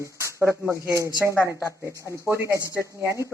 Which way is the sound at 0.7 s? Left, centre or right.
Right.